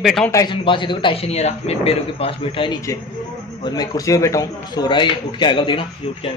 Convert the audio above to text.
बैठा हूँ टाइसन के पास, ये देखो टाइसन ये रहा मेरे पैरों के पास बैठा है नीचे, और मैं कुर्सी पे बैठा हूँ, सो रहा है ये, उठ के आएगा देखना, ये उठ के आएगा।